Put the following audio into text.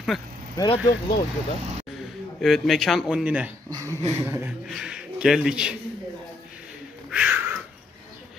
Berat yok la hocada. Evet, mekan Onnine. Geldik.